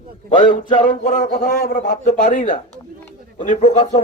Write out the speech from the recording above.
মানে উচ্চারণ করার কথাও আমরা ভাবতে পারি না। উনি প্রকাশ্য।